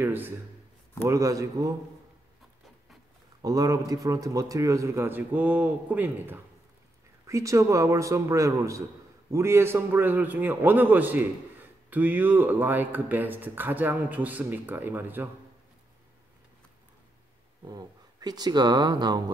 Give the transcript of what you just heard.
뭘 가지고? A lot of different materials를 가지고 꾸밉니다. Which of our sombreros? 우리의 sombrero 중에 어느 것이 do you like best? 가장 좋습니까? 이 말이죠. Which가 나온.